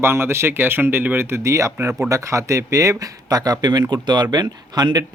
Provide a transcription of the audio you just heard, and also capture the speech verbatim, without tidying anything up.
বাংলাদেশে cash on ডেলিভারিতে দিই, আপনারা প্রোডাক্ট হাতে পেয়ে টাকা পেমেন্ট করতে পারবেন। হান্ড্রেড।